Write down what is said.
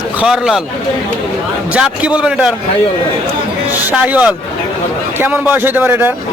খরলাল। জাত কি বলবেন এটার? শাহিওয়াল। কেমন বয়স হইতে পারে এটার?